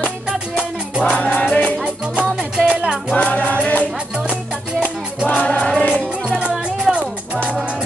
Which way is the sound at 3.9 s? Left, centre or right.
Right.